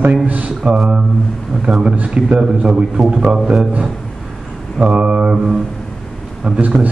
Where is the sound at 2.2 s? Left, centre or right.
Right.